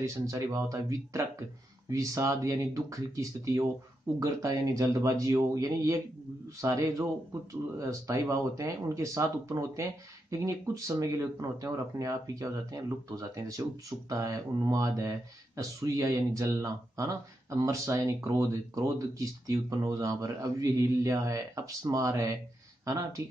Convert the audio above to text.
संचारी भाव होता है, वितर्क, विषाद यानी दुख की स्थिति हो, उग्रता यानी जल्दबाजी हो, यानी ये सारे जो कुछ स्थायी भाव होते हैं उनके साथ उत्पन्न होते हैं, लेकिन ये कुछ समय के लिए उत्पन्न होते हैं और अपने आप ही क्या हो जाते हैं, लुप्त हो जाते हैं। जैसे उत्सुकता है, उन्माद है, असूया यानी जलना, है ना, अमरसा यानी क्रोध, क्रोध की स्थिति उत्पन्न हो जहां पर, अवहेल्या है, अपस्मार है ना, ठीक।